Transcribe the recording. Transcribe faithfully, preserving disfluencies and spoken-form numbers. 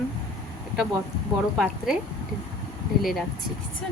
একটা বড় পাত্রে ঢেলে রাখছি।